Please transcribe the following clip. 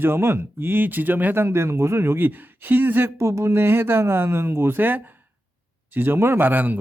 지점에 해당되는 곳은 여기 흰색 부분에 해당하는 곳의 지점을 말하는 거예요.